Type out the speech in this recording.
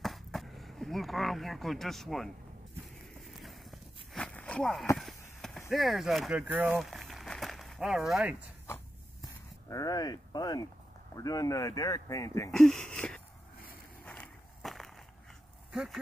We gotta work with this one. Wow. There's a good girl. All right. All right, fun. We're doing the Derek painting. Good.